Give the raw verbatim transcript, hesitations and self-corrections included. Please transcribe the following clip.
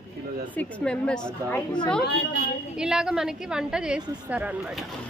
Six members. So ఇలాగ మనకి వంట చేసిస్తారు అనమాట.